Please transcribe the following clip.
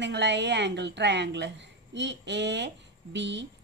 നിങ്ങൾ ഈ angle triangle ഈ A B.